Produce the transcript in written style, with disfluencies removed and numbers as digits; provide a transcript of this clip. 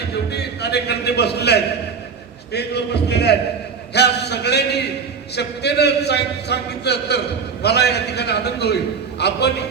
जेवढे कार्यकर्ते बसलेले आहेत, स्टेजवर बसलेले आहेत, ह्या सगळ्यांनी शक्तीनं सांगितलं तर मला या ठिकाणी आनंद होईल. आपण.